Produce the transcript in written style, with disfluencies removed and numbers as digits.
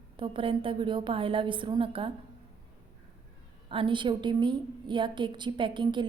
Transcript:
तोपर्यंत व्हिडिओ पाहायला विसरू नका. आणि शेवटी मी या केकची पॅकिंग केली.